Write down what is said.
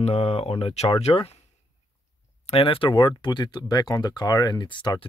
on a charger, and afterward put it back on the car and it started.